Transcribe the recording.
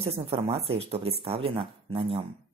С информацией, что представлена на нем.